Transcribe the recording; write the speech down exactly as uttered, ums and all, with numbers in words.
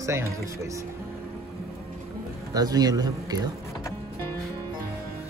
책상에 안 쓸 수가 있어요. 나중에 해볼게요.